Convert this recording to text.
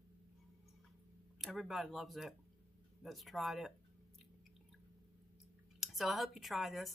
Everybody loves it that's tried it. So I hope you try this.